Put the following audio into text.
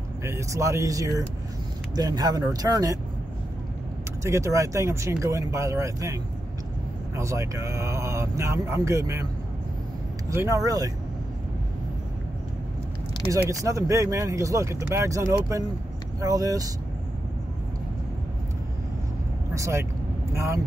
It's a lot easier than having to return it to get the right thing. I'm just going to go in and buy the right thing. And I was like, no, I'm good, man. I was like, no, really. He's like, it's nothing big, man. He goes, look, if the bag's unopened, all this. I was like, no, I'm